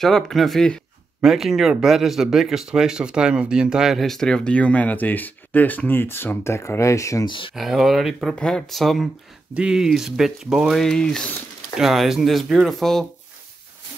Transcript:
Shut up, Knuffy. Making your bed is the biggest waste of time of the entire history of the humanities. This needs some decorations. I already prepared some. These bitch boys. Ah, isn't this beautiful?